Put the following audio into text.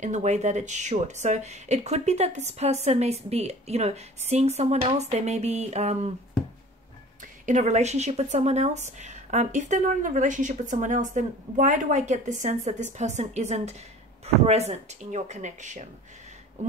in the way that it should. So it could be that this person may be, you know, seeing someone else. They may be in a relationship with someone else. If they're not in a relationship with someone else, then why do I get the sense that this person isn't present in your connection?